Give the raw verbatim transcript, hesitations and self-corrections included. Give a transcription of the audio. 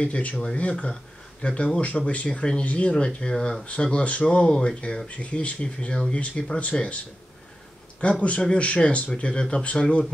Человека для того, чтобы синхронизировать, согласовывать психические и физиологические процессы. Как усовершенствовать этот абсолютно